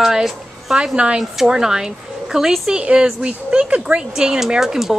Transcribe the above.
5949. Khaleesi is, we think, a Great Dane American.